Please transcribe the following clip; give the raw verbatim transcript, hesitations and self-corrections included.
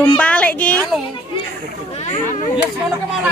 Balik iki. Anu. Yes, ngono.